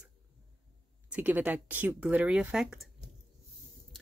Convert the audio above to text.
to give it that cute glittery effect.